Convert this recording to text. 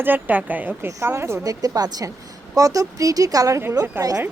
টাকায়। ওকে, কালার দেখতে পাচ্ছেন কত প্রিটি কালারগুলো। কালার।